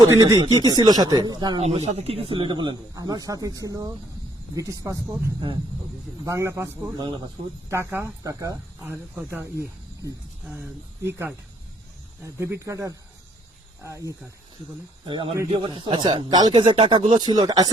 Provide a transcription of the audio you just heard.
প্রতিনিধি, কি কি ছিল সাথে? আপনার সাথে কি কি ছিল এটা বলেন। আমার সাথে ছিল British passport, Bangla passport, Bangla passport, টাকা, টাকা, আর কয়টা ই card, debit card আর ই কার্ড, কি বলে। আমার ভিডিও করতেছো। আচ্ছা, কালকে যে টাকাগুলো ছিল।